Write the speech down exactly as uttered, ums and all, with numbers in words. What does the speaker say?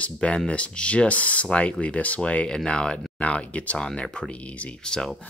Bend this just slightly this way, and now it now it gets on there pretty easy. So.